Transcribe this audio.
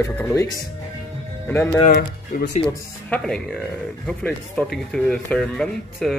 For a couple of weeks, and then we will see what's happening. Hopefully it's starting to ferment.